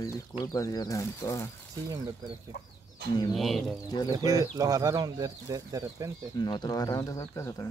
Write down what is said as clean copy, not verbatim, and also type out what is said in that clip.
Disculpa si ya les antoja. Sí, hombre, pero es que... Ni modo. Mire, ¿Qué le Sí, los agarraron de repente. Nosotros los agarraron de sorpresa también.